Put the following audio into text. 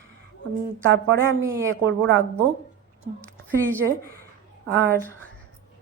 তারপরে আমি ইয়ে করবো, রাখবো ফ্রিজে। আর।